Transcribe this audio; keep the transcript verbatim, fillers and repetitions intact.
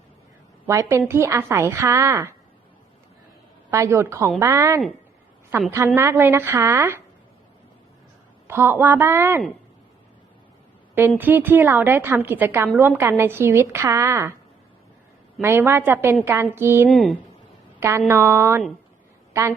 ไว้เป็นที่อาศัยค่ะ ประโยชน์ของบ้านสำคัญมากเลยนะคะ เพราะว่าบ้าน เป็นที่ที่เราได้ทำกิจกรรมร่วมกันในชีวิตค่ะ ไม่ว่าจะเป็นการกิน การนอน การ